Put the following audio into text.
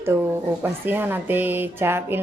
તો પછી હે ને તે ચા પી.